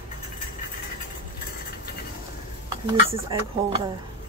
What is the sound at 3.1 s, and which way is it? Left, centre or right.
Speech, centre.